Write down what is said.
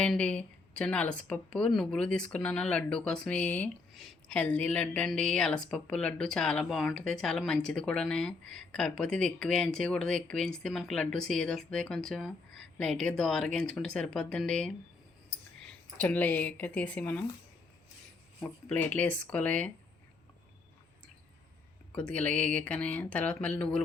అండి. చిన్న అలసపప్పు నువ్వులు తీసుకున్నాను లడ్డు కోసమే. హెల్దీ లడ్డు అండి. అలసపప్పు లడ్డు చాలా బాగుంటుంది, చాలా మంచిది కూడానే. కాకపోతే ఇది ఎక్కువ వేయించకూడదు. ఎక్కువ వేయించితే మనకు లడ్డు సేదు వస్తుంది. కొంచెం లైట్గా దోరగా వేయించుకుంటే సరిపోద్దండి. చిన్న వేయక తీసి మనం ఒక ప్లేట్లో వేసుకోవాలి. కొద్దిగా ఇలా వేగాకనే తర్వాత మళ్ళీ నువ్వులు.